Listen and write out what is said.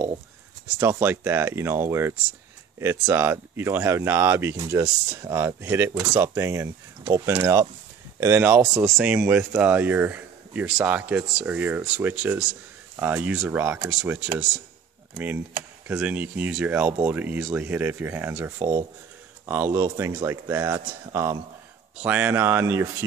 Stuff like that, you know, where it's you don't have a knob, you can just hit it with something and open it up. And then also the same with your sockets or your switches. Use the rocker switches. I mean, because then you can use your elbow to easily hit it if your hands are full. Little things like that. Plan on your